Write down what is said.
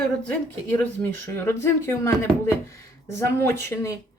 Родзинки і розмішую. Родзинки у мене були замочені.